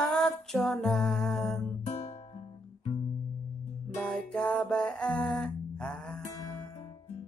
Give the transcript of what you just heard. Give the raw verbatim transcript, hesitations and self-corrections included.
Hát cho nàng bài ca bé.